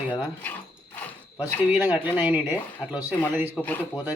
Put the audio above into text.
కదా. ఫస్ట్ వీలంగా అట్లనే అయినండే, అట్లా వస్తే మళ్ళీ తీసుకోకపోతే పోతుంది.